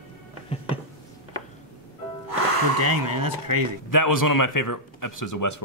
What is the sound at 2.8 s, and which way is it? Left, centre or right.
Speech, right.